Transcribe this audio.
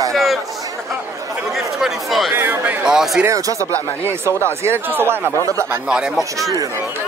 We'll give 25. Oh, see, they don't trust a black man. He ain't sold out. See, they don't trust a white man, but not the black man. No, they're mocking. True, you know.